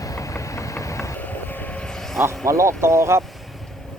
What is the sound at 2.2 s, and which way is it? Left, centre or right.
Speech, right.